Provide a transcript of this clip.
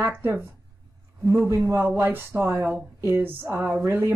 Active, moving well lifestyle is really